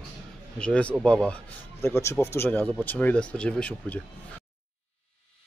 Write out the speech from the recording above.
Że jest obawa. Dlatego 3 powtórzenia. Zobaczymy, ile 190 pójdzie.